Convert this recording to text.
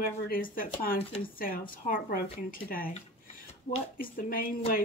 Whoever it is that finds themselves heartbroken today. What is the main way